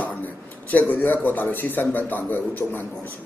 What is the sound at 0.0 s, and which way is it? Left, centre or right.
Speech, left.